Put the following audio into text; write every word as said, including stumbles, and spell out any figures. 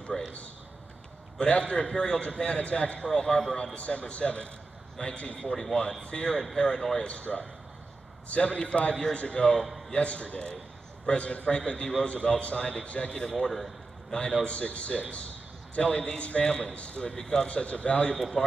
Embrace. But after Imperial Japan attacked Pearl Harbor on December seventh, nineteen forty-one, fear and paranoia struck. seventy-five years ago yesterday, President Franklin D. Roosevelt signed Executive Order nine oh six six, telling these families who had become such a valuable part